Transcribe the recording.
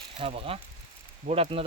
हा बघा, बुडातनं.